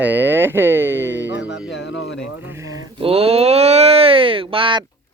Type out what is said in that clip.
เอ้ย โอ้ย បាទ។